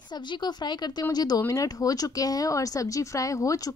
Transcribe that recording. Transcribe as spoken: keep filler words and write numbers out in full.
सब्जी को फ्राई करते मुझे दो मिनट हो चुके हैं और सब्जी फ्राई हो चुकी।